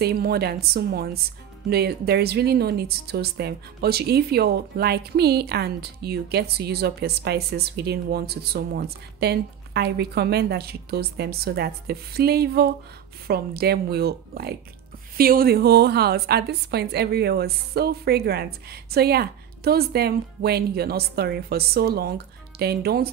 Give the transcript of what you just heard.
Say more than 2 months, no, there is really no need to toast them. But if you're like me and you get to use up your spices within 1 to 2 months, then I recommend that you toast them so that the flavor from them will like fill the whole house. At this point, everywhere was so fragrant. So yeah, toast them when you're not storing for so long. Then don't